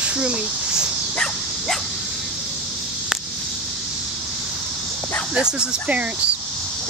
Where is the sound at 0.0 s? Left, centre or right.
Centre.